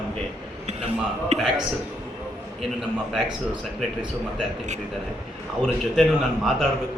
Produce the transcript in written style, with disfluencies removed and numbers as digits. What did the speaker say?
ನಮಗೆ ನಮ್ಮ ಪ್ಯಾಕ್ಸ್ ಏನು, ನಮ್ಮ ಪ್ಯಾಕ್ಸ್ ಸೆಕ್ರೆಟ್ರೀಸು ಮತ್ತು ಅಧ್ಯಕ್ಷರಿದ್ದಾರೆ, ಅವರ ಜೊತೆನೂ ನಾನು ಮಾತಾಡಬೇಕು.